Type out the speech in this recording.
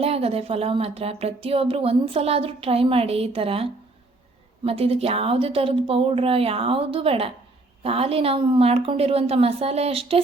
ಆಗದೆ ಪಲಾವ್ ಮಾತ್ರ. ಪ್ರತಿಯೊಬ್ಬರು ಒಂದು ಸಲ ಆದರೂ ಟ್ರೈ ಮಾಡಿ ಈ ಥರ. ಮತ್ತು ಇದಕ್ಕೆ ಯಾವುದೇ ಥರದ ಪೌಡ್ರ ಯಾವುದು ಬೇಡ, ಖಾಲಿ ನಾವು ಮಾಡ್ಕೊಂಡಿರುವಂಥ ಮಸಾಲೆ ಅಷ್ಟೇ.